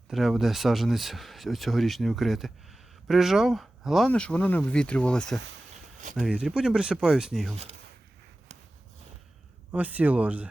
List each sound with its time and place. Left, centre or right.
0.1 s speech: centre
7.5 s speech: right
9.7 s speech: centre